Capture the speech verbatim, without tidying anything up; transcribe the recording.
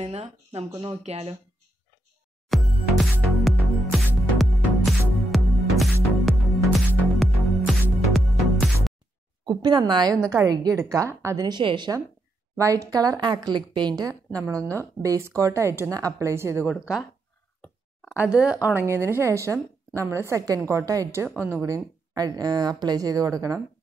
നമുക്ക് നോക്കിയാലോ. കുപ്പി നന്നായി ഒന്ന് കഴുകിയെടുക്കുക. അതിനുശേഷം white colour acrylic paint നമ്മളൊന്ന് ബേസ് കോട്ടായിട്ടൊന്ന് അപ്ലൈ ചെയ്ത് കൊടുക്കുക. അത് ഉണങ്ങിയതിന് ശേഷം നമ്മൾ സെക്കൻഡ് കോട്ടായിട്ട് ഒന്നുകൂടി അപ്ലൈ ചെയ്ത് കൊടുക്കണം.